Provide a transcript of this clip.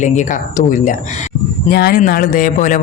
കത്തുമില്ല. ഞാനിന്നാൾ ഇതേപോലെ.